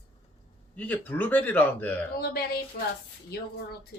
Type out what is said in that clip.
이게 블루베리라는데. 블루베리 플러스 요구르트.